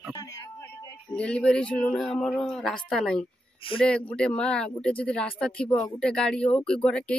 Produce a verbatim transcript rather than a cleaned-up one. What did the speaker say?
Delivery ଶୁଣୁନ, ଆମର ରାସ୍ତା ନାହିଁ। ଗୋଟେ ଗୋଟେ ମା ଗୋଟେ ଯଦି ରାସ୍ତା ଥିବ, ଗୋଟେ ଗାଡ଼ି ହଉ କି ଘରେ କେହି।